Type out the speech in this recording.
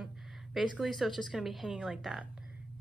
Basically, so it's just gonna be hanging like that.